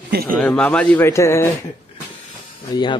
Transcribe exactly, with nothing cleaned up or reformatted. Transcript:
और मामा जी बैठे हैं यहाँ।